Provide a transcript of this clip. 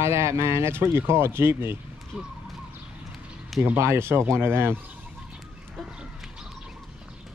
That, man. That's what you call a jeepney. You can buy yourself one of them.